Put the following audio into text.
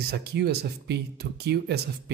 This is a QSFP to QSFP